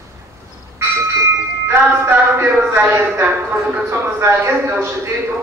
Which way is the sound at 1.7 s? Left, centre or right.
Right.